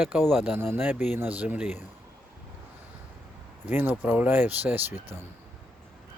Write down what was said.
Яка влада на небі і на землі. Він управляє Всесвітом.